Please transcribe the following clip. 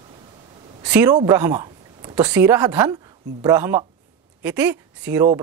शिरो ब्रह्म, तो शिरः धन ब्रह्म इति शिरो।